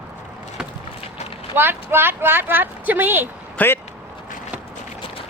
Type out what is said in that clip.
วัด วัด วัด วัด ชะมี ผิด